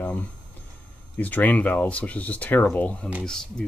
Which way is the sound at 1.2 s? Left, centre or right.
Left.